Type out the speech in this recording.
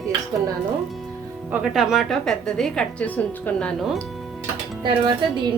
తీసుకున్నాను. ఒక టమాటో పెద్దది కట్ చేసి ఉంచుకున్నాను. తర్వాత.